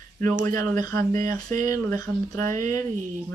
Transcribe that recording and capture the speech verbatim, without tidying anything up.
Luego ya lo dejan de hacer, lo dejan de traer y